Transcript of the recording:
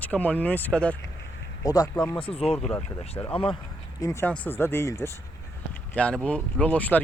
Malinois kadar odaklanması zordur arkadaşlar. Ama imkansız da değildir. Yani bu loloşlar.